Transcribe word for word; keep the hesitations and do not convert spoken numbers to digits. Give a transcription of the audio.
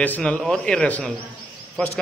Rational or irrational. First.